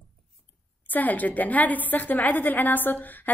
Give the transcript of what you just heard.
سهل جدا. هذه تستخدم عدد العناصر.